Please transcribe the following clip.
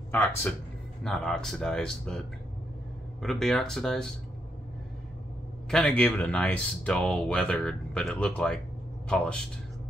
Not oxidized, but would it be oxidized? Kind of gave it a nice dull weathered, but it looked like polished.